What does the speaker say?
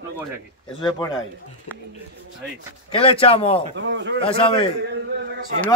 No coge aquí. Eso se pone ahí. Ahí. ¿Qué le echamos? Ya sabéis. Si no